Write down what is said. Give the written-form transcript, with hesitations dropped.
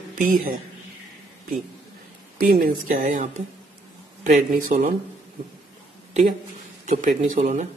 P है, P P means क्या है यहाँ पे, प्रेडनिसोलोन, ठीक है, जो प्रेडनिसोलोन है।